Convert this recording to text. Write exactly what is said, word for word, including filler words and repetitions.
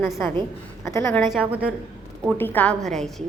नसावे. आता लग्नाच्या अगोदर ओटी का भरायची?